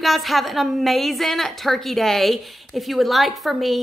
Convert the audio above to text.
You guys have an amazing turkey day. If you would like for me